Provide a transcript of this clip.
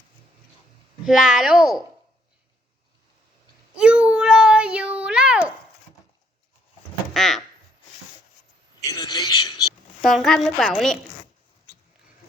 ลาโล ยูโรยูโร อ้าว ตอนค่ำหรือเปล่าเนี่ย?